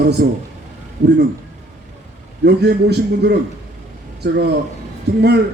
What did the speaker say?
따라서 우리는 여기에 모신 분들은 제가 정말.